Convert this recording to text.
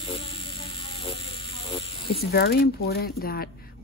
It's very important that